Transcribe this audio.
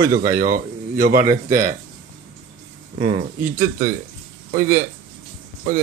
とか呼ばれて、うん、行ってて、ほいで。